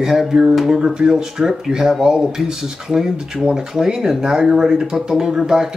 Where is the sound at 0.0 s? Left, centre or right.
Centre.